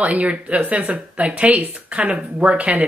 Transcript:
And your sense of like taste kind of work hand in